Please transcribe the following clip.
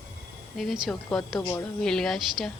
দেখেছো কত বড় বেল গাছটা।